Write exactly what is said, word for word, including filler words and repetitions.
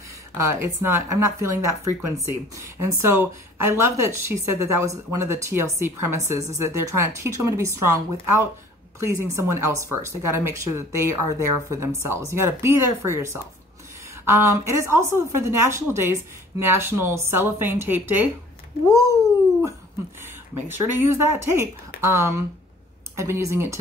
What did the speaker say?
Uh, it's not, I'm not feeling that frequency. And so I love that she said that that was one of the T L C premises, is that they're trying to teach women to be strong without pleasing someone else first. They gotta make sure that they are there for themselves. You gotta be there for yourself. Um, it is also for the National Days, National Cellophane Tape Day. Woo! Make sure to use that tape. Um, I've been using it